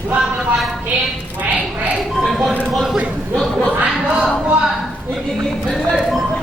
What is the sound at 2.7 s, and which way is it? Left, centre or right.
Speech, centre.